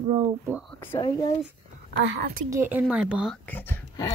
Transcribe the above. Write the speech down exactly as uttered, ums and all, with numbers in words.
Roblox. Sorry guys, I have to get in my box.